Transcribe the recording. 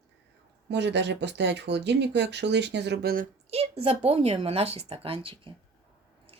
Може, навіть постоять в холодильнику, якщо лишнє зробили. І заповнюємо наші стаканчики.